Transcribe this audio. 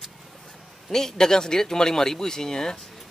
Ini dagang sendiri cuma 5.000 isinya.